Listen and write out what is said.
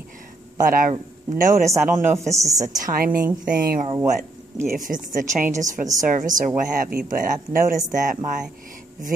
But I noticed, I don't know if this is a timing thing or what, if it's the changes for the service or what have you, but I've noticed that my